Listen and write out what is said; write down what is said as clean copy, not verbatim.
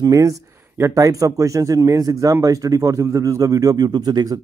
Mains या types of questions in mains exam by study for civil services का video आप YouTube से देख सकते।